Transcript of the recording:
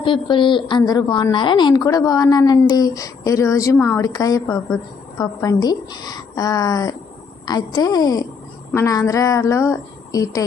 People అందరూ బాగున్నారా? నేను కూడా బాగున్నానండి. ఈరోజు మామిడికాయ పప్పు అండి. అయితే మన ఆంధ్రాలో ఈ